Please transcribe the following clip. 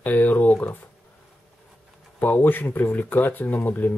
аэрограф по очень привлекательному для